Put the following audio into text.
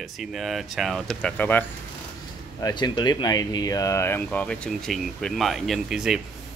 Xin chào tất cả các bác. Trên clip này thì em có cái chương trình khuyến mại nhân cái dịp.